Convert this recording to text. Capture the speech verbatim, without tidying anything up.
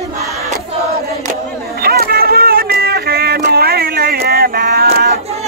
Sooda bu la neexee nu way la yeela.